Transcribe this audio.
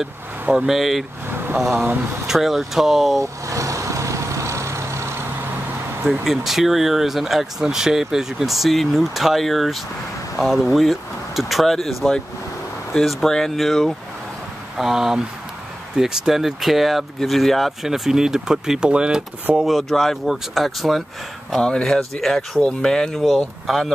Or made. Trailer tow. The interior is in excellent shape, as you can see. New tires. The tread is brand new. The extended cab gives you the option if you need to put people in it. The four-wheel drive works excellent. It has the actual manual on the